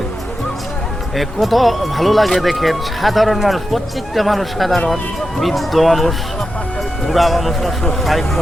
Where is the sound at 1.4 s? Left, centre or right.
Centre.